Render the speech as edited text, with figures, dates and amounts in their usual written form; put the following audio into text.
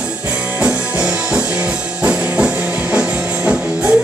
(no speech)